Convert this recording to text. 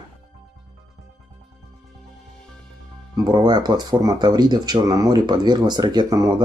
Буровая платформа «Таврида» в Черном море подверглась ракетному удару.